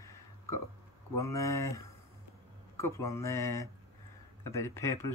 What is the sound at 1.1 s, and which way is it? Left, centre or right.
Speech, centre.